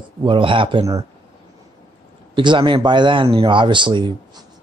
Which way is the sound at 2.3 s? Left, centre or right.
Centre.